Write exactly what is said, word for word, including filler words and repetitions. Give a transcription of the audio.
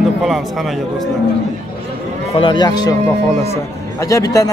Deb qolamiz hammaga, do'stlar. Buqalar yaxshi, xudo xohlasa. Aka, bitta.